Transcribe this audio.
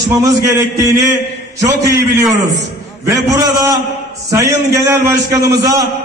Çalışmamız gerektiğini çok iyi biliyoruz. Ve burada Sayın Genel Başkanımıza.